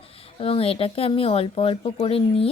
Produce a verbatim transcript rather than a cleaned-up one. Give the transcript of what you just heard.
এবং এটাকে আমি অল্প অল্প করে নিয়ে।